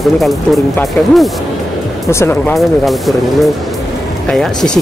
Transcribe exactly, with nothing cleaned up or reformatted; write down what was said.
Ini kalau touring pakai, wuh, senang banget nih kalau touring ini. Kayak sisi.